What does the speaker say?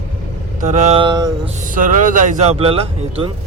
तर सरळ जायचं आपल्याला इथून.